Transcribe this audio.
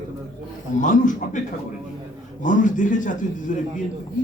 মানুষ অপেক্ষা করেনি, মানুষ দেখেছে এতদিন ধরে বিএনপি।